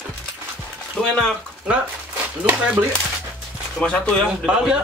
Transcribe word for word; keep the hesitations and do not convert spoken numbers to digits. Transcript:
Itu enak. Enggak, untung saya beli. Cuma satu ya. Padahal dia.